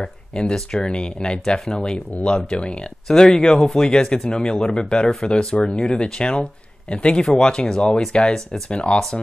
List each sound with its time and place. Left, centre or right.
0.0 s speech: left